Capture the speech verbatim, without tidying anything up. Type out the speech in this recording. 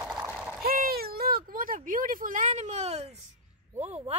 Hey, look, what a beautiful animals! Oh, wow.